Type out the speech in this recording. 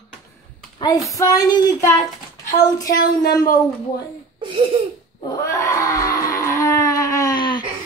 I finally got hotel number 1.